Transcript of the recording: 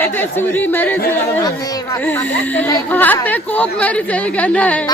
পেটে ছুরি মেরেছে, হাতে কোপ মেরেছে এখানে।